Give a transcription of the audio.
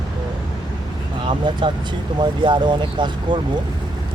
তো আমরা চাচ্ছি তোমার দিয়ে আরও অনেক কাজ করব।